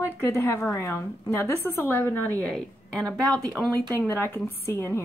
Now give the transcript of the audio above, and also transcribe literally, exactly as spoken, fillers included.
What good to have around. Now this is eleven ninety-eight, and about the only thing that I can see in here.